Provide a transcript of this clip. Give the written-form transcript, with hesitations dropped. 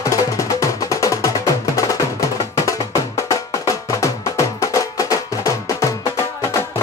(no speech)